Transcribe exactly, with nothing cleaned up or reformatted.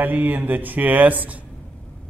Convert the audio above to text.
In the chest.